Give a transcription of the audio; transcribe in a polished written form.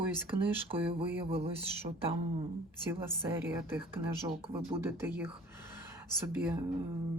Якоюсь книжкою виявилось, що там ціла серія тих книжок, ви будете їх собі.